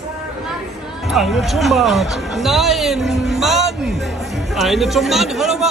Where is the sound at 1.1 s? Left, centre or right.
Centre.